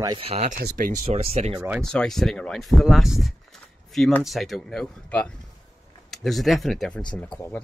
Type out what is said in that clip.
I've had has been sort of sitting around for the last few months, I don't know, but there's a definite difference in the quality.